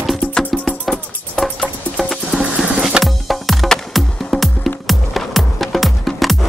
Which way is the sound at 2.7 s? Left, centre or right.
Centre.